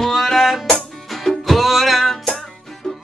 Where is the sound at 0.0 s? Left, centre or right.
Centre.